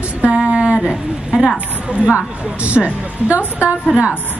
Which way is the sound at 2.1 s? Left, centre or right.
Right.